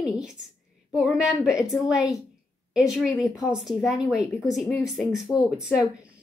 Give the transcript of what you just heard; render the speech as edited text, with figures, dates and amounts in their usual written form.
it. But remember, a delay is really a positive anyway, because it moves things forward. So